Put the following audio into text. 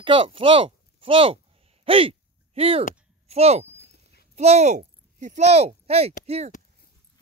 Up, Flo, Flo, hey, here, Flo, Flo, Flo, hey, here.